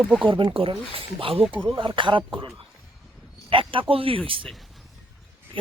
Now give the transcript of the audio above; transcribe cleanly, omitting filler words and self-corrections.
করবেন করেন, ভালো করুন আর খারাপ করুন, একটা করলেই হয়েছে।